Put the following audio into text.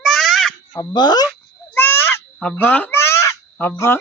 আব্বা আব্বা আব্বা।